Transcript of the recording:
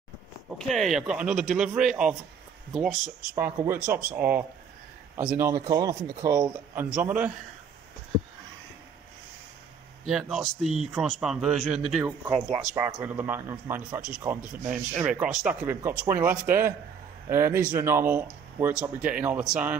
Okay, I've got another delivery of gloss sparkle worktops, or as they normally call them, I think they're called Andromeda. Yeah, that's the Kronospan version. They do call Black Sparkle and other manufacturers call them different names. Anyway, I've got a stack of them. Got 20 left there. These are a normal worktop we get in all the time.